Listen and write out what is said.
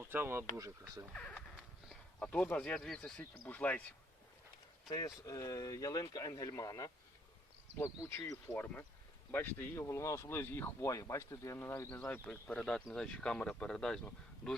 Оце вона дуже красива. А тут у нас є, дивіться, скільки бушлейсів. Це є ялинка Енгельмана плакучої форми. Бачите, її головна особливість — її хвоя. Бачите, я навіть не знаю, як передати, не знаю, чи камера передасть, але дуже.